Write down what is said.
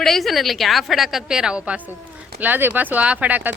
છે ને, એટલે કે આ ફડાકત પહેરાવો પાછું. એટલે આજે પાછું આ ફડાકત.